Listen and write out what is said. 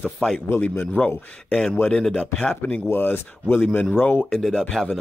To fight Willie Monroe. And what ended up happening was Willie Monroe ended up having a